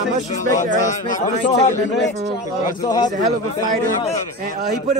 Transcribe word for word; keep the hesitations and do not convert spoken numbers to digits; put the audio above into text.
Much respect to Errol Spence. I ain't taking nothing away from him. Uh, I'm so happy. He's a hell of a fighter, and uh, he put.